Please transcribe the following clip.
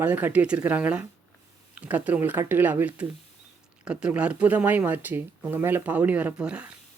மனதை கட்டி வச்சிருக்கிறாங்களா? கர்த்தர் உங்கள் கட்டுகளை அவிழ்த்து கர்த்தர் உங்களை அற்புதமாய் மாற்றி உங்கள் மேலே பவனி வரப்போகிறார்.